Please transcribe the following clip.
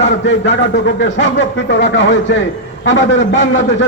যে জায়গাটুকুকে সংরক্ষিত রাখা হয়েছে আমাদের বাংলাদেশের।